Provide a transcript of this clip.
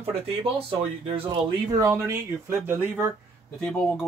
For the table, so there's a little lever underneath. You flip the lever, the table will go